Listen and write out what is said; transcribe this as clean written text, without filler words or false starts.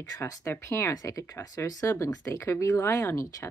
Trust their parents, they could trust their siblings, they could rely on each other.